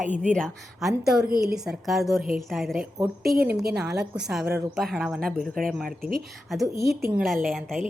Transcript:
ಇದ್ದೀರಾ ಅಂಥವ್ರಿಗೆ ಇಲ್ಲಿ ಸರ್ಕಾರದವ್ರು ಹೇಳ್ತಾ ಇದ್ದಾರೆ, ಒಟ್ಟಿಗೆ ನಿಮಗೆ 4,000 ರೂಪಾಯಿ ಹಣವನ್ನು ಬಿಡುಗಡೆ ಮಾಡ್ತೀವಿ, ಅದು ಈ ತಿಂಗಳಲ್ಲೇ ಅಂತ ಇಲ್ಲಿ.